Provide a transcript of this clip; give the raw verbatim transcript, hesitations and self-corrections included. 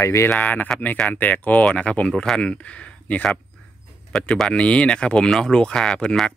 เวลานะครับในการแตกกอนะครับผมทุกท่าน นี่ครับ ปัจจุบันนี้นะครับผมเนาะลูกค้าเพิ่นมัก